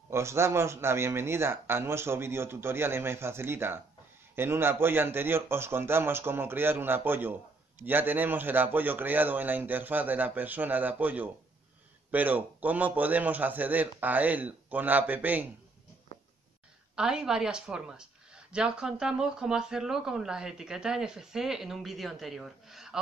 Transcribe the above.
Os damos la bienvenida a nuestro videotutorial MFacilita. En un apoyo anterior os contamos cómo crear un apoyo. Ya tenemos el apoyo creado en la interfaz de la persona de apoyo. Pero, ¿cómo podemos acceder a él con la app? Hay varias formas. Ya os contamos cómo hacerlo con las etiquetas NFC en un vídeo anterior.